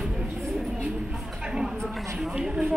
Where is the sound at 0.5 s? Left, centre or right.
Centre.